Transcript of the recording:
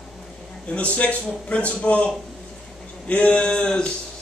And the sixth principle is